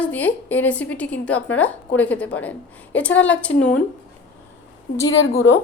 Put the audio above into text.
দিয়ে এই রেসিপিটি কিন্তু আপনারা করে খেতে পারেন। এছাড়া লাগছে নুন, জিরের গুঁড়ো।